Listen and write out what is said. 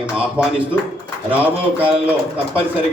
ఆహ్వానిస్తూ రాబో కాలంలో తప్పనిసరిగా.